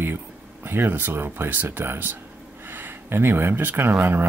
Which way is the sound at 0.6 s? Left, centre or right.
Right.